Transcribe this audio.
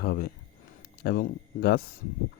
হবে এবং গাছ।